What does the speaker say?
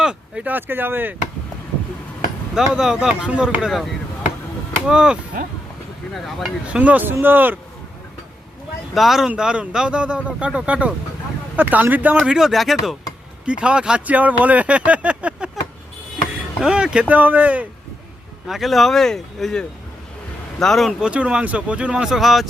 এইটা আজকে যাবে। দাও দাও দাও, সুন্দর করে দাও। ও সুন্দর সুন্দর, দারুণ দারুণ। দাও দাও দাও দাও, কাটো কাটো। আর তানভীর দা আমার ভিডিও দেখে তো, কি খাওয়া খাচ্ছি আবার বলে। হ্যাঁ, খেতে হবে, না খেলে হবে। এই যে দারুণ, প্রচুর মাংস, প্রচুর মাংস খাওয়া হচ্ছে।